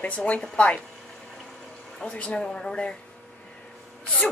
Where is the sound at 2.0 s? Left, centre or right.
Left.